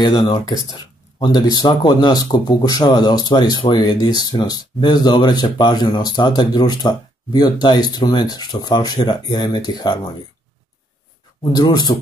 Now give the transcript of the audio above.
Jedan orkestar. Onda bi svako od nas ko pokušava da ostvari svoju jedinstvenost bez da obraća pažnju na ostatak društva bio taj instrument što falšira i remeti harmoniju. U društvu.